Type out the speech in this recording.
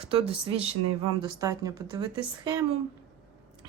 Хто досвідчений, вам достатньо подивитись схему.